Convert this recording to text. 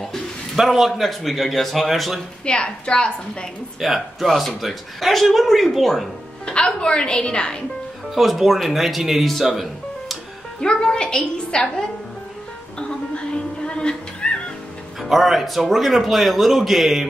Better luck next week, I guess, huh, Ashley? Yeah, draw some things. Yeah, draw some things. Ashley, when were you born? I was born in 89. I was born in 1987. You were born in 87? Oh my god. All right, so we're gonna play a little game.